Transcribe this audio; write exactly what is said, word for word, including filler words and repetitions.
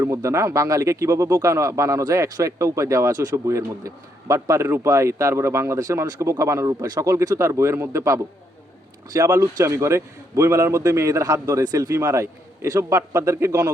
মধ্যে না, বাঙালিকে কীভাবে বোকা বানানো যায় একশো একটা উপায় দেওয়া আছে ওইসব বইয়ের মধ্যে। বাটপারের উপায়, তারপরে বাংলাদেশের মানুষকে বোকা বানানোর উপায়, সকল কিছু তার বইয়ের মধ্যে পাবো। সে আবার লুচ্চামি করে, বইমেলার মধ্যে মেয়েদের হাত ধরে সেলফি মারায়। এসব বাটপারদেরকে গণ।